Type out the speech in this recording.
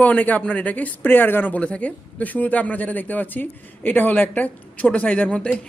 অনেকে আপনার এটাকে স্প্রেয়ার গানও বলে থাকে। তো শুরুতে আমরা যেটা দেখতে পাচ্ছি এটা হলো একটা ছোট সাইজের মধ্যে।